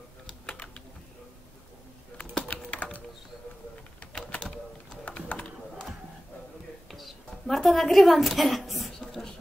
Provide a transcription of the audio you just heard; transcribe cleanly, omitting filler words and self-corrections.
Marta, nagrywam teraz.